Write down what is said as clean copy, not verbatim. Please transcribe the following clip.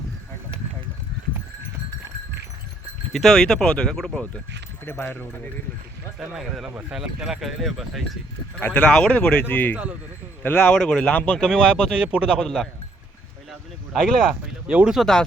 इथं इथं पळवतोय का? कुठं पळवतोय? इकडे बाहेर रोड. नाही का, त्याला बसायला, त्याला कळले बसायची. अरे त्याला आवड आहे घोड्याची, त्याला आवड आहे घोडे. लहानपण कमी वयापासून फोटो दाखव तुला. ऐकलं का? एवढंच होता.